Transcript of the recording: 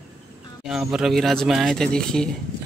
यहाँ पर रविराज में आए थे, देखिए।